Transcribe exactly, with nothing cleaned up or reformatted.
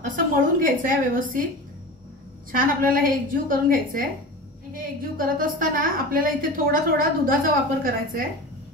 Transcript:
असं मळून घ्यायचं आहे व्यवस्थित. छान आपल्याला हे एकजीव करून घ्यायचं आहे. हे एकजीव करत असताना आपल्याला इथे थोडा थोडा दुधाचा वापर करायचा आहे.